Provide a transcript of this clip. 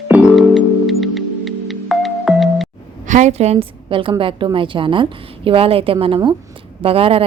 Hi friends, welcome back to my channel. ఇవాళ అయితే మనము బగారా.